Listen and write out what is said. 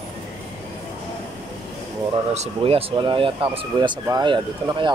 Mura ng sibuyas. Wala yata ako sibuyas sa bahay. Dito na kaya.